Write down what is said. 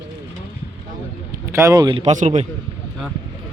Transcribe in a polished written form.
काय भाव गेली? 5 रुपये.